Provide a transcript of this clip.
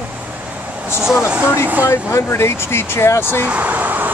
This is on a 3500 HD chassis.